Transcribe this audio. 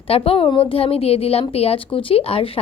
তারপর ওর মধ্যে আমি দিয়ে দিলাম পেঁয়াজ কুচি আর